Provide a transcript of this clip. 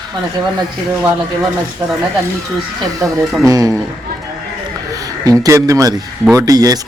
మనకి ఎవరు నచ్చారు, వాళ్ళకి ఎవరు నచ్చుతారు అనేది అన్ని చూసి చెప్దాం రేపు. ఇంకేంది మరి, బోటీ.